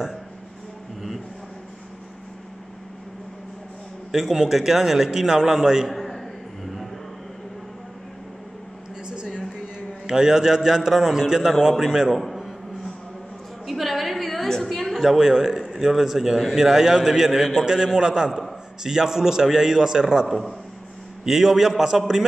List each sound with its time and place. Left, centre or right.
4.1 s a man's voice: centre
5.9 s a sound: centre
10.0 s a man's voice: centre
12.2 s a sound: centre
15.0 s a man's voice: centre
20.2 s a man's voice: centre
21.2 s a man's voice: centre